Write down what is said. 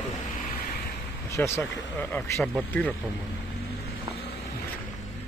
А сейчас Акша Батыра, по-моему.